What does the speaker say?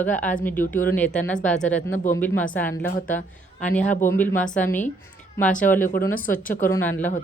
बघा, आज मी ड्युटीवरून येतानाच बाजारातनं बोंबील मासा आणला होता आणि हा बोंबील मासा मी माशावाल्याकडूनच स्वच्छ करून आणला होता.